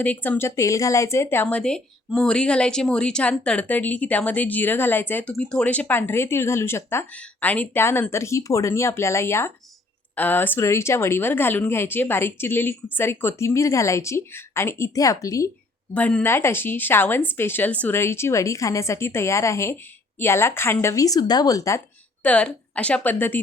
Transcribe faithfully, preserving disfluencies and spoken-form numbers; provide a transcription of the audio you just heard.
एक चमचा तेल घालायचं आहे, त्यामध्ये मोहरी घालायची. मोहरी छान तडतडली की त्यामध्ये जिरं घालायचं आहे. तुम्ही थोडेसे पांढरे तीळ घालू शकता. आणि त्यानंतर ही फोडणी आपल्याला या सुरळीच्या वडीवर घालून घ्यायची आहे. बारीक चिरलेली खूप सारी कोथिंबीर घालायची आणि इथे आपली भन्नाट अशी श्रावण स्पेशल सुरळीची वडी खाण्यासाठी तयार आहे. याला खांडवीसुद्धा बोलतात. तर अशा पद्धतीने.